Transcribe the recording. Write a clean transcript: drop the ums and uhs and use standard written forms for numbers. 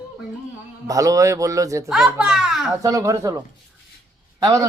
ভালোভাবে বললো যেতে চাইবে না। চলো ঘরে চলো। হ্যাঁ।